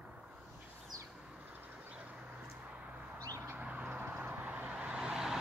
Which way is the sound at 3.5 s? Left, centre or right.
Centre.